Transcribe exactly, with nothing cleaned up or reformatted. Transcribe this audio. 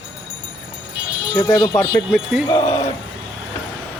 সে তো একদম পারফেক্ট ব্যক্তি।